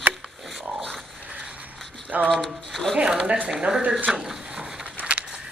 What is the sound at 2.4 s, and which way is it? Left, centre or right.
Speech, centre.